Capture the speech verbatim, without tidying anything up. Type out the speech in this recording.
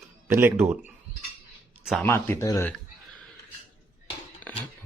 เป็นเหล็กดูด สามารถติดได้เลย